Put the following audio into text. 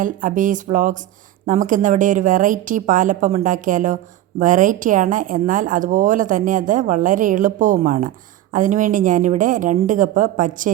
Abees vlogs. നമുക്കിന്നിവിടെ ഒരു variety palappam ഉണ്ടാക്കിയാലോ? വെറൈറ്റിയാണ്, എന്നാൽ അതുപോലെ തന്നെ അത് വളരെ എളുപ്പവുമാണ്. അതിനുവേണ്ടി ഞാനിവിടെ 2 കപ്പ് പച്ച